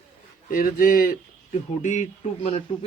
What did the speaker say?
এর যে হুডি মানে টুপি।